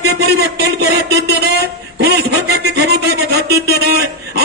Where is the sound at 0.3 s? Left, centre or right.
Right.